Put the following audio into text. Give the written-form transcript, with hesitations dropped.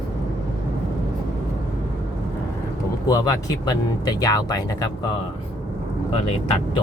ผมกลัวว่าคลิปมันจะยาวไปนะครับ ก็เลยตัดจบ